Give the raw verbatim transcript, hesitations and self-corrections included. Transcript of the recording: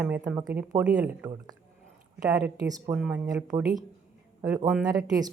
സമയത്ത് നമുക്കിനി പൊടികളിട്ട് കൊടുക്കാം. ഒരു അര ടീസ്പൂൺ മഞ്ഞൾപ്പൊടി, ഒരു ഒന്നര ടീസ്പൂൺ.